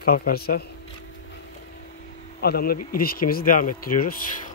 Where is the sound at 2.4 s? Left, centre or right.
Left.